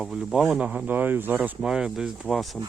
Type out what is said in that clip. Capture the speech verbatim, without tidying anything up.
Любава, нагадаю, зараз має десь два сантиметри.